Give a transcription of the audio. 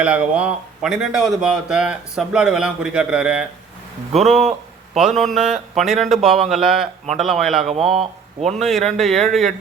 வாயிலாகவும் 12வது பாவத்தை சப்ளாடு வேலாம் குறிக்காட்டுறாரு. குரு 11, 12 பாவங்களை மண்டலம் வாயிலாகவும் 1, 2, 7, 8.